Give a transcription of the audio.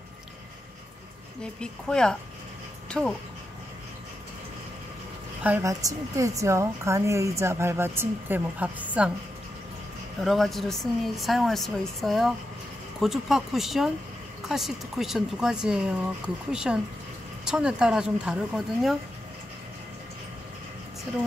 네, 비코야 2 발 받침대죠. 간이의자, 발 받침대, 뭐 밥상 여러가지로 사용할 수가 있어요. 고주파 쿠션, 카시트 쿠션 두 가지예요. 그 쿠션 천에 따라 좀 다르거든요. 새로운.